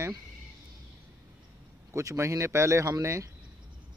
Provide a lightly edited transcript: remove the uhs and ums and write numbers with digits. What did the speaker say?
कुछ महीने पहले हमने।